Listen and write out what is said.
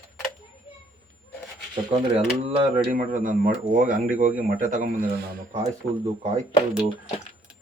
ಯಾಕಂದ್ರೆ ಎಲ್ಲ ರೆಡಿ ಮಾಡಿರೋ ನಾನು. ಹೋಗಿ ಅಂಗಡಿಗೆ ಹೋಗಿ ಮೊಟ್ಟೆ ತಗೊಂಬಂದಿರೋ ನಾನು. ಕಾಯಿ ಸುಲಿದು, ಕಾಯಿ ತುಳಿದು.